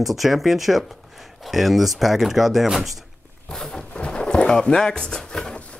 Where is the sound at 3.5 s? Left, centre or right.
Centre.